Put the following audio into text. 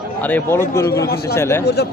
আর এই বলদ গরুগুলো কিনতে চাইলে।